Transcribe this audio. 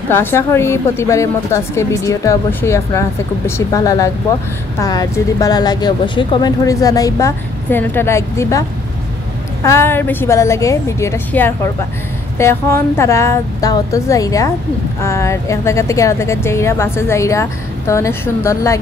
তো আশা করি প্রতিবারের মতো আজকে ভিডিওটা অবশ্যই আপনার কাছে খুব বেশি ভালা লাগবো। আর যদি ভালা লাগে অবশ্যই কমেন্ট করি জানাইবা, চ্যানেলটা লাইক দিবা, আর বেশি ভালা লাগে ভিডিওটা শেয়ার করবা। তো এখন তারা দাওয়াতো যাইরা, আর এক জায়গা থেকে আরেক জায়গায় যাইরা, বাসে যাইরা, তো অনেক সুন্দর লাগে।